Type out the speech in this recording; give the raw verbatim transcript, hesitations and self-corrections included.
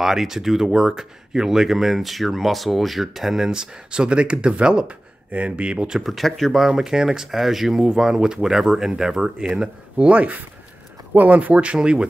Body to do the work, your ligaments, your muscles, your tendons, so that it could develop and be able to protect your biomechanics as you move on with whatever endeavor in life. Well, unfortunately, with